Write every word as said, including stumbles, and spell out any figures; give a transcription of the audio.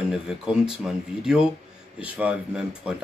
Willkommen zu meinem Video. Ich war mit meinem Freund.